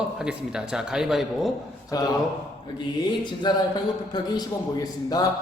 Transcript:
하겠습니다. 자, 가위바위보 하도록. 여기 진 사람의 팔굽혀펴기 시범 보이겠습니다.